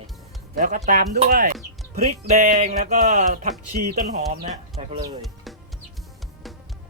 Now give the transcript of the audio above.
แล้วก็ตามด้วยพริกแดงแล้วก็ผักชีต้นหอมนะใส่ไปเลย